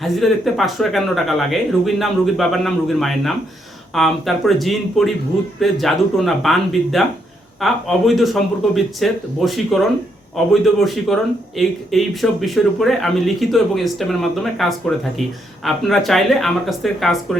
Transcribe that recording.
হাজিরা দেখতে 551 টাকা লাগে। রোগীর নাম, রোগীর বাবার নাম, রোগীর মায়ের নাম, তারপরে জিন, পরি, ভূত, প্রেত, জাদুটোনা, বান বিদ্যা, অবৈধ সম্পর্ক বিচ্ছেদ, বশীকরণ, অবৈধ বশীকরণ, এই সব বিষয়ের উপরে আমি লিখিত এবং স্ট্যাম্পের মাধ্যমে কাজ করে থাকি। আপনারা চাইলে আমার কাছ থেকে কাজ করে।